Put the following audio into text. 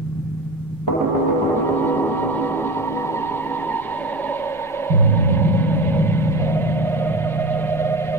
(no speech)